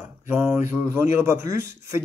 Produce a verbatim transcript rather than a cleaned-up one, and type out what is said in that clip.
J'en, j'en dirai pas plus. Faites